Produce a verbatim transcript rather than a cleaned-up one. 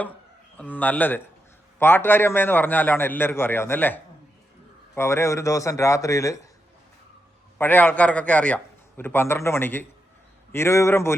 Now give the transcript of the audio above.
നല്ലത് പാട്ടുകാരി അമ്മയെന്ന് പറഞ്ഞാലാണ് എല്ലാവർക്കും അറിയാവുന്നത് അല്ലേ? അപ്പോൾ അവരെ ഒരു ദിവസം രാത്രിയിൽ പഴയ ആൾക്കാർക്കൊക്കെ അറിയാം, ഒരു പന്ത്രണ്ട് മണിക്ക് ഇരവിപുരം.